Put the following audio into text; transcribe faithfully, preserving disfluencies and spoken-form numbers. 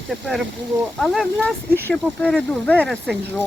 Тепер було. Але в нас іще попереду вересень, жовтень.